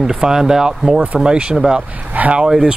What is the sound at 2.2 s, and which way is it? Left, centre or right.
Speech, right.